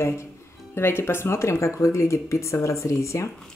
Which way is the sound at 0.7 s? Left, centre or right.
Left.